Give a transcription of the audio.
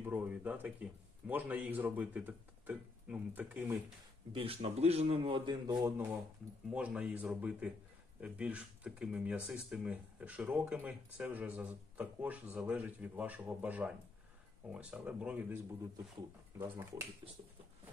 Брові, да, такі. Можна їх зробити ну, такими більш наближеними один до одного, можна їх зробити більш такими м'ясистими, широкими. Це вже також залежить від вашого бажання. Ось, але брові десь будуть тут, да, знаходитись. Тобто.